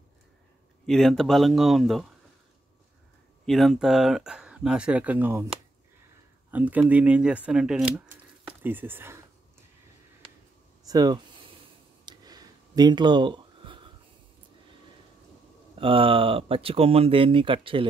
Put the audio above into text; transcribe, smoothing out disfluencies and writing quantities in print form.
ఇది ఎంత బలంగా ఉందో ఇదంతా నాసిరకంగా ఉంది. అందుకని దీన్ని ఏం చేస్తానంటే నేను తీసేసా. సో దీంట్లో పచ్చి కొమ్మని దేన్ని కట్ చేయలేదు.